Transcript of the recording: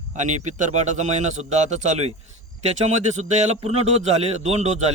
आणि पित्तरपाटाचा महिनासुद्धा आता चालू आहे. त्याच्यामध्ये सुद्धा याला पूर्ण डोस झाले, 2 डोस झाले.